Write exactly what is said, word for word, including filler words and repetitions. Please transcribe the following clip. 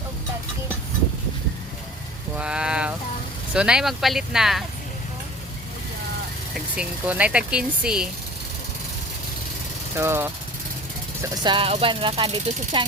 Og tag Wow. So nay magpalit na. Tag singko, nay tag kinse. So, so sa uban ra ka dito sa Chang.